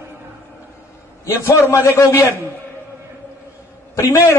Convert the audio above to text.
Y en forma de gobierno. Primero,